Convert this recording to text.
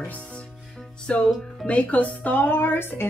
So make a stars and